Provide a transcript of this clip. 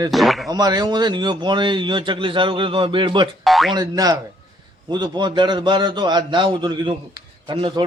અમારે એવું છે ને, અહીંયા પોણે અહીંયા ચકલી સારું કરે તો બેડ બઠ પોણે જ ના આવે. હું તો 5 દાડા બહાર હતો, આજ ના હું તો કીધું ઘરનો થોડો.